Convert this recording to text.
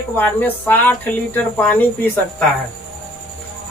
एक बार में 60 लीटर पानी पी सकता है।